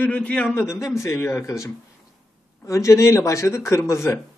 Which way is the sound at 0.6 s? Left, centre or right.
Left.